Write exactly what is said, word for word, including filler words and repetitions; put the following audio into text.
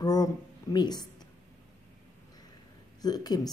Promise. Giữ kiểm.